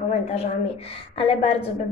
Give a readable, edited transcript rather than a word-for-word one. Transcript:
Komentarzami, ale bardzo by